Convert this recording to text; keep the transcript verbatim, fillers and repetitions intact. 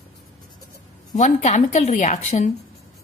One chemical reaction.